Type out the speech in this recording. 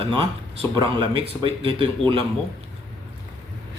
Ano ah, sobrang lamig. Sabay, ganito yung ulam mo.